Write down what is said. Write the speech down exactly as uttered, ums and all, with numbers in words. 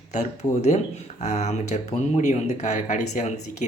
தற்போது அமைச்சர் பொன்முடி வந்து க கடைசியாக வந்து சிக்கி.